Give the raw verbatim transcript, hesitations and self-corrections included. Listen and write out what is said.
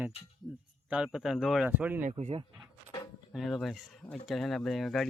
તાલપત્રના દોરડા છોડી નાખ્યું છે. અને તો ભાઈ અત્યારે એના બધા ગાડી.